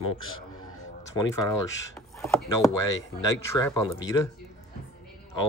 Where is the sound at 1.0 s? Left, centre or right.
Centre.